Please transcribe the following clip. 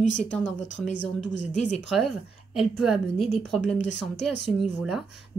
Étant dans votre maison 12 des épreuves, elle peut amener des problèmes de santé à ce niveau-là.